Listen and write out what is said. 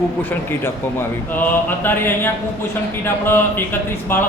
કુપોષણ કીટ આપવામાં આવી? અત્યારે અહીંયા કુપોષણ કીટ આપણે 31 બાળક.